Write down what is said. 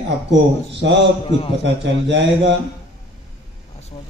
आपको सब कुछ पता चल जाएगा।